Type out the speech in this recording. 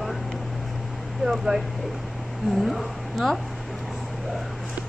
Yogurt. No?